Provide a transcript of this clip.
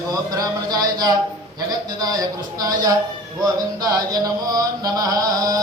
గోబ్రాహ్మణాయ జగద్దిదాయ కృష్ణాయ గోవిందాయ నమో నమః.